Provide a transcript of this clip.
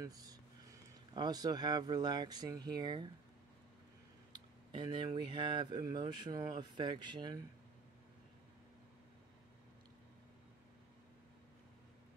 Also have relaxing here. And then we have emotional affection.